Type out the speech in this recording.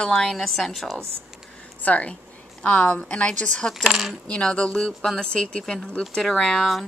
Line Essentials. Sorry. And I just hooked them, you know, the loop on the safety pin, looped it around.